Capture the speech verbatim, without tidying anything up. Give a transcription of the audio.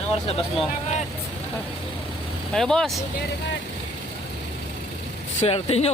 Anong oras labas mo? Kayo, boss. Swerte nyo.